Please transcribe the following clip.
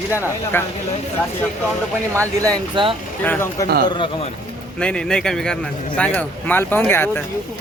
दिला ना, 751 रुपयांनी माल दिला यांचा. कमी करू नका म्हणे. नाही नाही नाही, कमी करणार. सांगा, माल पाहून घ्या आता.